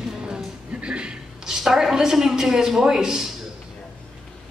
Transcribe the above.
Start listening to his voice.